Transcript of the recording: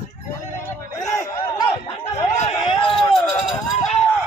కొట్టరాదు.